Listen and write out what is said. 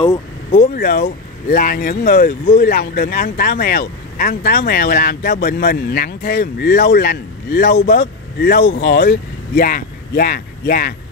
Uống rượu là những người vui lòng đừng ăn táo mèo. Ăn táo mèo làm cho bệnh mình nặng thêm, lâu lành, lâu bớt, lâu khỏi. Và.